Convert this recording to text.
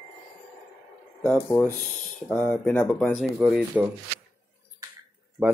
Tapos, pinapapansin ko rito.